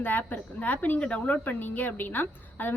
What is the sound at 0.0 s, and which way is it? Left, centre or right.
A woman's voice, left.